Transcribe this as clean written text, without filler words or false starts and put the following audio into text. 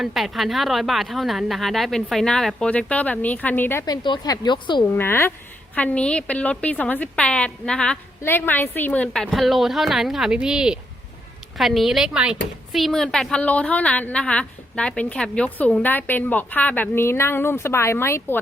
8,500 บาทเท่านั้นนะคะ ได้เป็นไฟหน้าแบบโปรเจคเตอร์แบบนี้ คันนี้ได้เป็นตัวแคปยกสูงนะ คันนี้เป็นรถปี 2018 นะคะ เลขไมล์48,000 โลเท่านั้นค่ะพี่ๆ คันนี้เลขไมล์48,000 โลเท่านั้นนะคะ ได้เป็นแคปยกสูงได้เป็นเบาะผ้าแบบนี้นั่งนุ่มสบายไม่ปวด